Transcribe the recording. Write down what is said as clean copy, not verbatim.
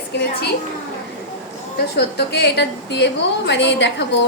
কিনেছি। তো সত্যকে এটা দেবো, মানে দেখাবো।